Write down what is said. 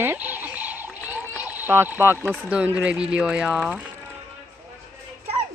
Bak bak nasıl döndürebiliyor ya.